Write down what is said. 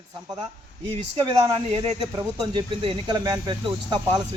సంపద. ఈ ఇసుక విధానాన్ని ఏదైతే ప్రభుత్వం చెప్పిందో ఎన్నికల మేనిఫెస్టోలో ఉచిత పాలసీ.